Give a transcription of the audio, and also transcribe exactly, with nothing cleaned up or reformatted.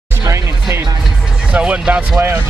String and tape so it wouldn't bounce away.